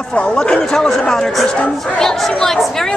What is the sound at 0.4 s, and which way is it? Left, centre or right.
A child's voice, centre.